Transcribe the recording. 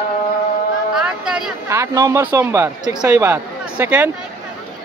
8 तारीख। 8 नवंबर सोमवार, ठीक सही बात। सेकेंड?